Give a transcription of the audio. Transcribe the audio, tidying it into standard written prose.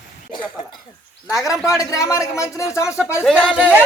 నగరంపాడు గ్రామానికి మంచినీరు సమస్య పరిష్కారం.